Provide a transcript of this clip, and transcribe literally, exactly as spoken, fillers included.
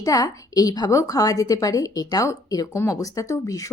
এটা এইভাবেও খাওয়া যেতে পারে, এটাও এরকম অবস্থাতেও ভীষণ।